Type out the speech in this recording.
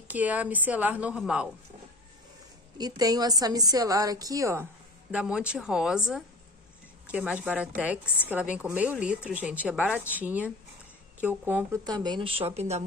Que é a micelar normal. E tenho essa micelar aqui, ó, da Monte Rosa, que é mais baratex, que ela vem com meio litro, gente, é baratinha, que eu compro também no shopping da